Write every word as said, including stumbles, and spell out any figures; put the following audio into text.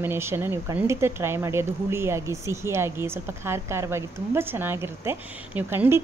Combination ನೀವು ಖಂಡಿತ try ಮಾಡಿ. ಅದು ಹುಳಿಯಾಗಿ, ಸಿಹಿಯಾಗಿ, ಸ್ವಲ್ಪ ಖಾರ ಖಾರವಾಗಿ ತುಂಬ ಚೆನ್ನಾಗಿರುತ್ತೆ. ನೀವು ಖಂಡಿತ.